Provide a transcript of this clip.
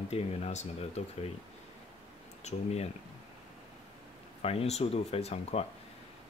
电源啊什么的都可以。桌面反应速度非常快。